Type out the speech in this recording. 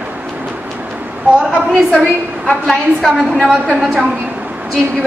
और अपने सभी अपलाइंस का मैं धन्यवाद करना चाहूँगी जिनकी।